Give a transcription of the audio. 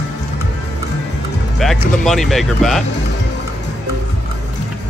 Back to the moneymaker bet.